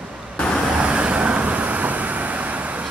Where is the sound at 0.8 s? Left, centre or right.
Right.